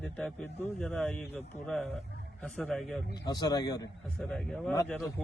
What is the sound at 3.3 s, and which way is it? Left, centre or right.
Speech, centre.